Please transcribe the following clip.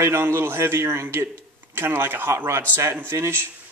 It on a little heavier and get kind of like a hot rod satin finish.